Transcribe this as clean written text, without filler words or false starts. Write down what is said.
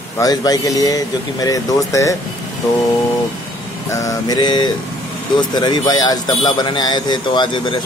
भावेश भाई के लिए, जो कि मेरे दोस्त है। तो मेरे दोस्त रवि भाई आज तबला बनाने आए थे, तो आज मेरे।